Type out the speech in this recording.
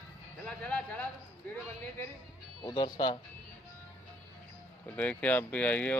चला चला चला, वीडियो बन रही तेरी। उधर सा। तो देखिए आप भी आइए।